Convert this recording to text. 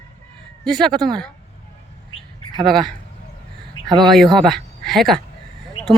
दिसला का तुम्हाला? हा बघा, हा बघा, यो हा बा आहे का? तुम्हाला?